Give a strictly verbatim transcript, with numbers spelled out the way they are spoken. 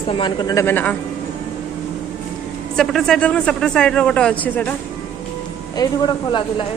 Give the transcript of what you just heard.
ସାମାନ ᱠᱚ ᱱᱚᱰᱮ ᱢᱮᱱᱟᱜᱼᱟ। ସେପଟ ସାଇଡ୍ ଦେଖୁନ, ସେପଟ ସାଇଡ୍ର ଗୋଟେ ଅଛି ସେଟା। ଏଇଠି ଗୋଟେ ଖୋଲା ଥିଲା।